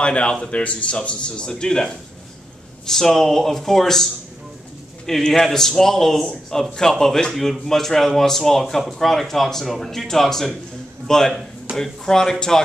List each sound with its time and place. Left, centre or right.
0.0 s a man's voice: left
11.7 s speech: right
12.1 s speech: centre